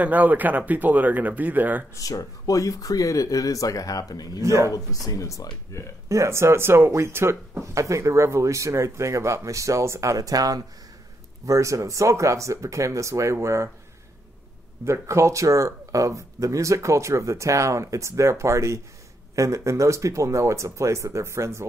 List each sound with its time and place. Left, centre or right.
0.0 s speech: right
2.0 s speech: left
4.4 s speech: right
4.7 s speech: left
6.0 s speech: right
7.7 s speech: right
14.9 s speech: right